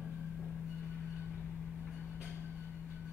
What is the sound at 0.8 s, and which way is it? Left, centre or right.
Train, centre.